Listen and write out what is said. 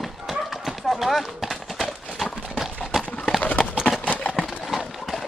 Sag mal.